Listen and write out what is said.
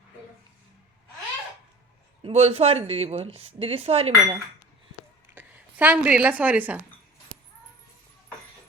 बोल सॉरी दीदी, बोल दीदी सॉरी म्हणा. सांग दीदीला सॉरी सांग.